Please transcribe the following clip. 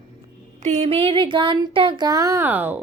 প্রেমের গানটা গাও।